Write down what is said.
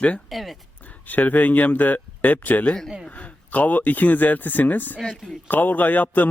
Evet. Şerife yengem de Epçeli. Evet. İkiniz eltisiniz. Elti. Kavurga yaptığım.